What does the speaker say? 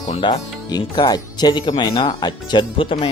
కాకుండా ఇంకా అత్యధికమైన అత్యద్భుతమైన.